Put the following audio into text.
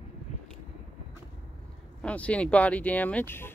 I don't see any body damage.